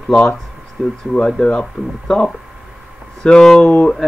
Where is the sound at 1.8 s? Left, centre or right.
Left.